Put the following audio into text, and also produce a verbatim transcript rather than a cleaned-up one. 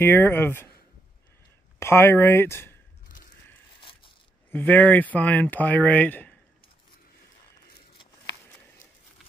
Here of pyrite, very fine pyrite.